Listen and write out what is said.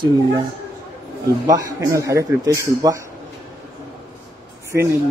البحر هنا، الحاجات اللي بتعيش في البحر. فين؟